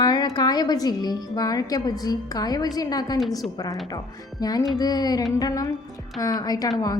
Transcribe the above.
കായ ബജി ഇല്ലേ, വാഴയ്ക്ക ബജി, കായ ബജി ഉണ്ടാക്കാൻ ഇത് സൂപ്പറാണ് കേട്ടോ. ഞാനിത് രണ്ടെണ്ണം ആയിട്ടാണ്.